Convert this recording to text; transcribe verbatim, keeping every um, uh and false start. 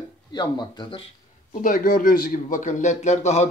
yanmaktadır. Bu da gördüğünüz gibi bakın ledler daha